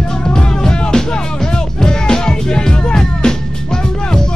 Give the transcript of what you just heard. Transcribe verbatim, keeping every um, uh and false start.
Hell, hell, hell, hell, hell.